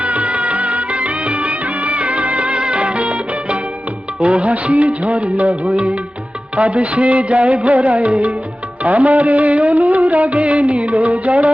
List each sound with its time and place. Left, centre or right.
0.0 s music of bollywood: right
4.2 s music: right